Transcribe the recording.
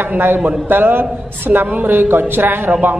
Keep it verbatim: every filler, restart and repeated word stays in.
នៅមន្ទិលស្នឹមឬក៏ច្រាសរបស់។